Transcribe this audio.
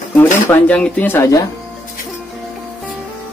Kemudian panjang itunya saja.